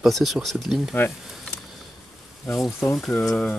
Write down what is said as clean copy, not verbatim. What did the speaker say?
Passer sur cette ligne. Ouais. Là, on sent que.